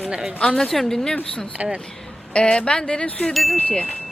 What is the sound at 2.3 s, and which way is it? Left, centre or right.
Speech, left.